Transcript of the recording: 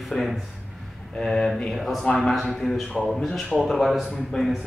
Diferente em relação à imagem que tem da escola, mas na escola trabalha-se muito bem nesse